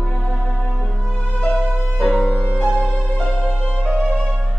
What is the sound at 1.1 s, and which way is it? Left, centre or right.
Music, left.